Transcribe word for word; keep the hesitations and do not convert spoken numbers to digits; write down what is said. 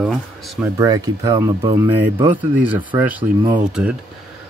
It's my Brachypelma boehmei. Both of these are freshly molted.